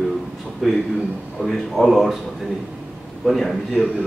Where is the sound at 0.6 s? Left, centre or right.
Centre.